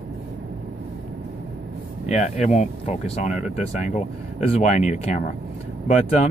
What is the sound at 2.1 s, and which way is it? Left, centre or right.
Speech, left.